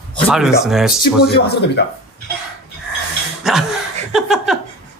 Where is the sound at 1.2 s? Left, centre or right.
Left.